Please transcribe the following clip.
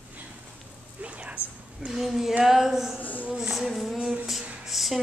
Меня зовут. Меня зовут.